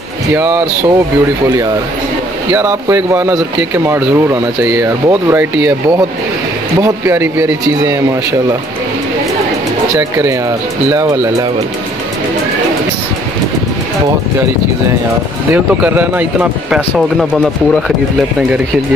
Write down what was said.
यार, so beautiful यार। यार आपको एक बार ना केके मार्ट ज़रूर आना चाहिए यार, बहुत वैरायटी है, बहुत बहुत प्यारी प्यारी चीज़ें हैं माशाल्लाह। चेक करें यार, लेवल है लेवल, बहुत प्यारी चीज़ें हैं यार। दिल तो कर रहा है ना इतना पैसा होगा ना बंदा पूरा ख़रीद ले अपने घर के लिए।